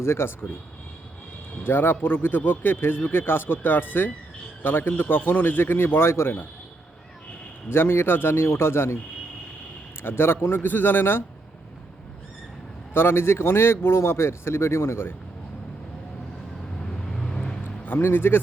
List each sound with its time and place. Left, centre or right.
0.0 s speech: left
1.6 s a man's voice: left
7.7 s a man's voice: left
10.0 s a man's voice: left
12.9 s speech: left
16.8 s vehicle: centre
17.6 s music: left